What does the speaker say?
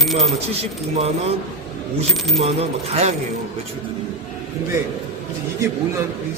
100만 원, 79만 원, 59만 원, 뭐 다양해요, 매출들이. 근데 이제 이게 뭐냐,